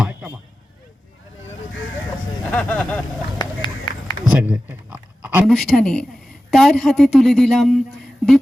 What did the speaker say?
অনুষ্ঠানে তার হাতে তুলে দিলাম।